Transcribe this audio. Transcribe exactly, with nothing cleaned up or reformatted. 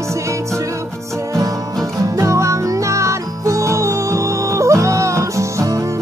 Easy to pretend. No, I'm not a fool.